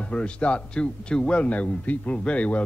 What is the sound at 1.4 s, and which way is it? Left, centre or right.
Speech, left.